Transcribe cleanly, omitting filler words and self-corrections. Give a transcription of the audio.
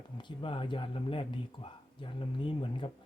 ผมคิดว่ายานลำแรกดีกว่า ยานลำนี้เหมือนกับ